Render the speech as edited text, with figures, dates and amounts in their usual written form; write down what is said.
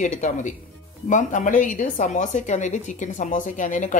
എടുത്താൽ മതി. അപ്പം നമ്മൾ ഇത് സമോസയ്ക്കാണെങ്കിലും ചിക്കൻ സമോസയ്ക്കാണെങ്കിലും.